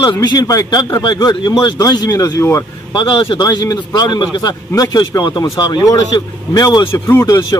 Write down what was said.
حظ مِشیٖن پَکہِ، ٹریکٹر پَکہِ، گٲڑۍ، یِم حظ چھِ دانہِ زٔمیٖن حظ یور۔ پگاہ حظ چھِ دانہِ زٔمیٖنَس پرٛابلِم حظ گژھان، نٔکھۍ حظ چھِ پٮ۪وان تِمَن سارُن۔ یور حظ چھِ مٮ۪وٕ حظ چھِ، فرٛوٗٹ حظ چھِ۔